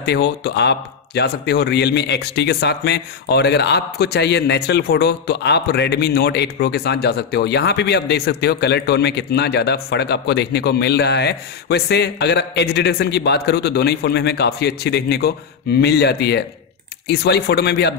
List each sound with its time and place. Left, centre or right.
0.0 s speech: left